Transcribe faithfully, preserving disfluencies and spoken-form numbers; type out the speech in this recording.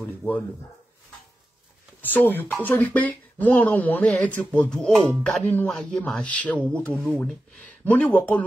Lè wọ́ọ̀lù. So you so ní pé wọ́n ran wọ́n rẹ̀ ẹ́ ti pọ̀ jù, ó ga nínú ayé, máa ṣẹ́ owó tó lówó ní. Mo ní ìwọ kọ́ ló.